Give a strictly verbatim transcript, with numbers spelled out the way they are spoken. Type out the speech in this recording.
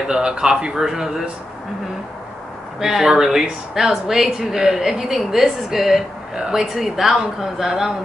The coffee version of this Mm-hmm. before release. That was way too good. If you think this is good, Yeah. wait till that one comes out. That one.